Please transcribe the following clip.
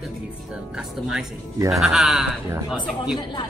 With the customized. Oh, thank you.